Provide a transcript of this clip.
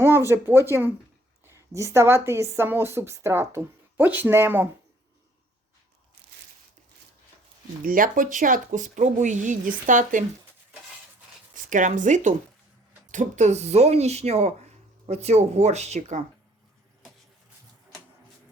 Ну, а вже потім діставати із самого субстрату. Почнемо. Для початку спробую її дістати з керамзиту, тобто з зовнішнього оцього горщика.